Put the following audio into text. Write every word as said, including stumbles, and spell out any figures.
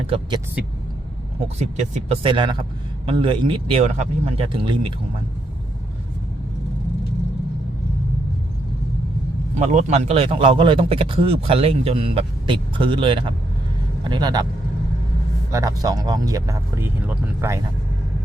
เกือบเจ็ดสิบ หกสิบเจ็ดสิบเปอร์เซ็นต์แล้วนะครับ มันเหลืออีกนิดเดียวนะครับ ที่มันจะถึง limit ของมัน มันรถมันก็เลยต้องเราก็เลยต้องไปกระทืบคันเร่งจนแบบติดพื้นเลยนะครับ อันนี้ระดับ ระดับสองลองเหยียบนะครับพอดีเห็นรถมันไกลนะครับ